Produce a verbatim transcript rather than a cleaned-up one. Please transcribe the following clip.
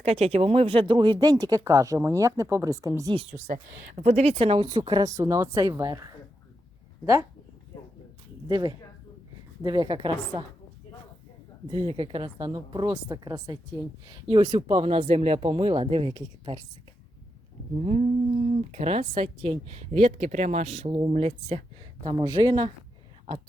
Катя, бо ми вже другий день тільки кажемо, ніяк не побризкаємо, з'їсть усе. Ви подивіться на оцю красу, на оцей верх. Да? Диви. Диви, яка краса. Диви, яка краса, ну просто красотень. І ось упав на землю, я помила, диви, який персик. М, красотень. Ветки прямо аж ломляться. Там ожина, а.